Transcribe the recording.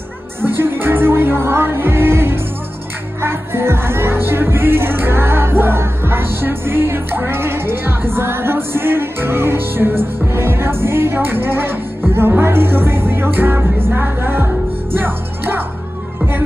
But you get crazy when your heart hits. I feel like I should be your lover, I should be your friend. 'Cause all those silly issues made up in your head. You know money could pay for your time, but it's not love. No, no. And